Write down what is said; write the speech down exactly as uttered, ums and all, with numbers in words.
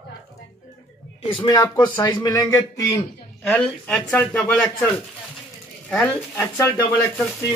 इसमें आपको साइज मिलेंगे तीन, L X L double X L, L X L double X L तीन।